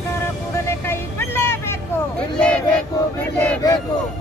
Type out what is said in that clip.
ಕೂಡಲೇ ಕೈ ಬಿಡಲೇಬೇಕು, ಬಿಡಲೇಬೇಕು, ಬಿಡಲೇಬೇಕು.